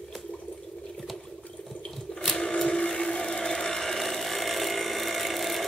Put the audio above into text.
(no speech)